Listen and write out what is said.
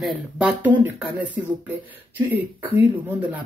Bâton de cannelle, s'il vous plaît. Tu écris le nom de la